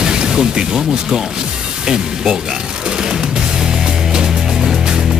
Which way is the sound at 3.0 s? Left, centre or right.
Centre.